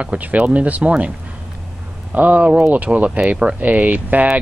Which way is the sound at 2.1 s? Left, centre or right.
Right.